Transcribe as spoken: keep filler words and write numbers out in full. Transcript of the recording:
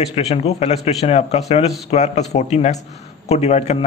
Expression को। पहला expression है आपका seven x square plus fourteen x को डिवाइड करना।